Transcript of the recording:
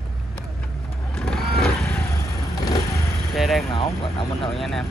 Xe đang nổ, hoạt động bình thường nha anh em.